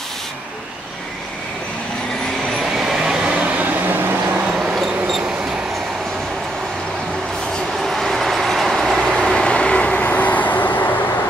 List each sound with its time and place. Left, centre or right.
2.8 s vehicle: centre
3.5 s vehicle: right
4.7 s a sound: centre
7.7 s train: centre
9.0 s vehicle: centre; by 10.8 s left